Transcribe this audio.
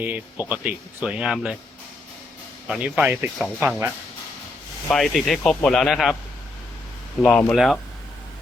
ปกติสวยงามเลย ตอนนี้ไฟติดสองฝั่งแล้ว ไฟติดให้ครบหมดแล้วนะครับ หล่อหมดแล้ว